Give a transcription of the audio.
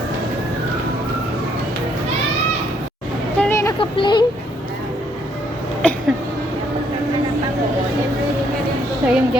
Dali, naka-play. So, yun.